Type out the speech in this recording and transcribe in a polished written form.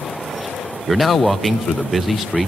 You're now walking through the busy street.